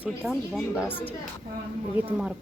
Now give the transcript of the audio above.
Консультант вам дасть. Від.